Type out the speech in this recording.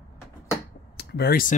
Very simple.